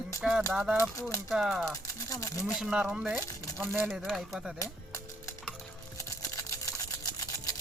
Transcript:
ఇంకా దాదాపు ఇంకా నిమిషంన్నర ఉంది, ఇబ్బందే లేదు, అయిపోతుంది.